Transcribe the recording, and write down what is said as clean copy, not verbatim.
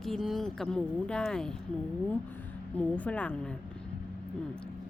กินกับหมูได้ หมูฝรั่งอ่ะ